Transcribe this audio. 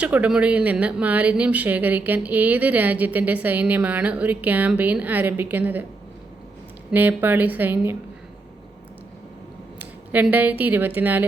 കൊടുമുടിയിൽ നിന്ന് മാലിന്യം ശേഖരിക്കാൻ ഏത് രാജ്യത്തിന്റെ സൈന്യമാണ് ഒരു ക്യാമ്പയിൻ ആരംഭിക്കുന്നത്? നേപ്പാളി സൈന്യം. 2024.